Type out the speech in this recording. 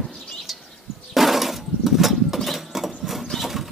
(no speech)